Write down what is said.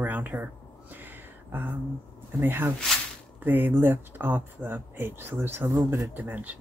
Around her. And they lift off the page, so there's a little bit of dimension.